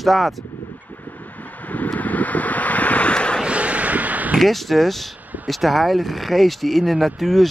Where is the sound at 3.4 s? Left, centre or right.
Right.